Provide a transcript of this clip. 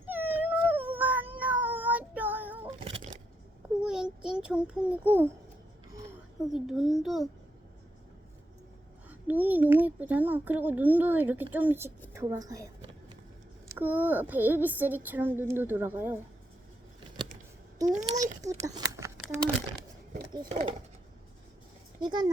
옐로우가 나왔어요. 그리고 얘 찐 정품이고 여기 눈이 너무 예쁘잖아. 그리고 눈도 이렇게 좀씩 돌아가요. 그 베이비3처럼 눈도 돌아가요. 너무 예쁘다. 일단 여기서 얘가.